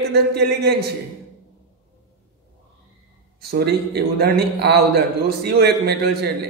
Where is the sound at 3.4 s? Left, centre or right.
Right.